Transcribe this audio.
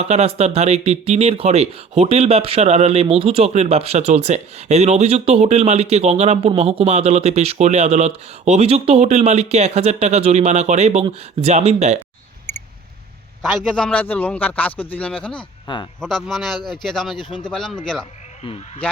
পাকা রাস্তার ধারে একটি টিনের ঘরে হোটেল ব্যবসার আড়ালে মধুচক্রের ব্যবসা চলছে। এদিন অভিযুক্ত হোটেল মালিককে গঙ্গারামপুর মহকুমা আদালতে পেশ করলে আদালত অভিযুক্ত হোটেল মালিককে 1000 টাকা জরিমানা করে এবং জামিন দেয়। কালকে তো আমরা তো লঙ্কার কাজ করতেছিলাম এখানে। হ্যাঁ। হঠাৎ মানে চেঁচামেচি শুনতে পেলাম, গেলাম। হুম।